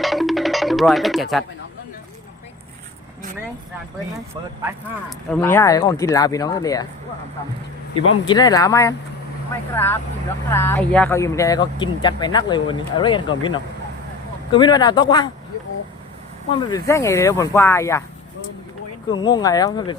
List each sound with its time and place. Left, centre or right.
0.0 s music: centre
5.0 s speech: centre
8.3 s speech: centre
16.5 s speech: centre
19.2 s speech: centre